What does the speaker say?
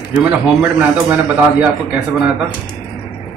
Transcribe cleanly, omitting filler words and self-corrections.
जो मैंने होममेड बनाया था मैंने बता दिया आपको कैसे बनाया था।